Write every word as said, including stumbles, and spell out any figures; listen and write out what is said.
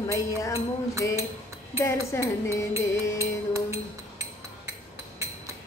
मैया मुझे दर्शन दे दो।